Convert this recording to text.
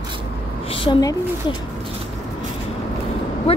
So maybe we could. We're